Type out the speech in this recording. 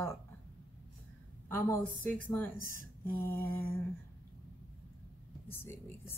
Almost 6 months, and let's see if we can